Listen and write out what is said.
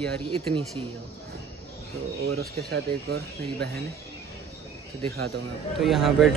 आ रही है, इतनी सी है वो। तो और उसके साथ एक और मेरी बहन है, तो दिखाता हूँ मैं आपको। तो यहाँ पे।